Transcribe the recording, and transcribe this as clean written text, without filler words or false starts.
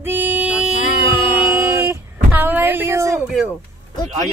How are you? हो गए हो?